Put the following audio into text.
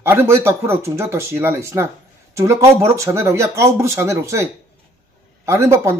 Are bo ye takhu rao chung joto si lalai sna. Chung le Kauborok sanai rao ya, Kaubru sanai rao sei. Are bo panda.